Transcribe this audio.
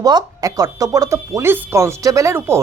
যুবক এক কর্তব্যরত পুলিশ কনস্টেবলের উপর।